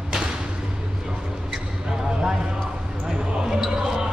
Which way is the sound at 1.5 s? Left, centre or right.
Centre.